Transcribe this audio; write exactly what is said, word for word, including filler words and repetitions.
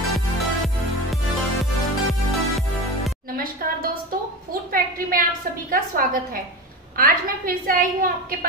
नमस्कार दोस्तों, food factory में आप सभी का स्वागत है। आज मैं फिर से आई हूँ आपके पास।